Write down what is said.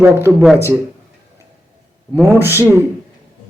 বক্তব্য আছে। মহর্ষি।